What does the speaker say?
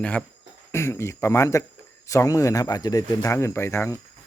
นะครับ อีกประมาณจัก2 มื้อนะครับ อาจจะได้เดินทางขึ้นไปทาง